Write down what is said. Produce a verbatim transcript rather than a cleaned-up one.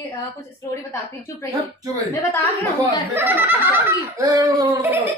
आ, कुछ स्टोरी बताती हूँ, चुप रहिए। चुप रहिए। मैं बता के रहूंगी।